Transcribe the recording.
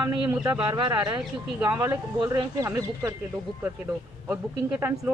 सामने ये मुद्दा बार बार आ रहा है क्योंकि गांव वाले बोल रहे हैं कि हमें बुक करके दो, बुक करके दो, और बुकिंग के टाइम स्लॉट।